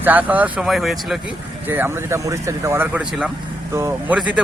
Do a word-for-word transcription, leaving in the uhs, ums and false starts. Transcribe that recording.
চা খাওয়ার সময় হয়েছিল কি যে আমরা যেটা মরিচটা যেটা অর্ডার করেছিলাম, তো মরিচ দিতে।